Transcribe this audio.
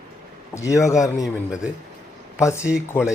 ஜீவகாருண்யம் என்பது பசி, கொலை.